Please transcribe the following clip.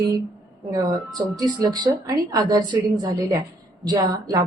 34 लक्ष आणि आधार सीडिंग झालेल्या ज्या.